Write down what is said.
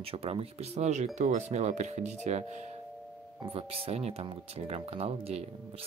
Ничего про моих персонажей, то смело переходите в описание, там будет телеграм-канал, где я